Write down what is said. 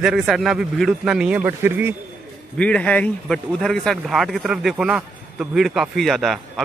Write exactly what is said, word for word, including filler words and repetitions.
इधर के साइड ना अभी भीड़ उतना नहीं है, बट फिर भी भीड़ है ही। बट उधर के साइड घाट की तरफ देखो ना तो भीड़ काफ़ी ज़्यादा है।